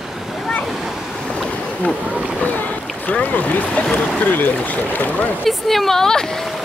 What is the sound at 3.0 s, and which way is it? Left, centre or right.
Speech, left.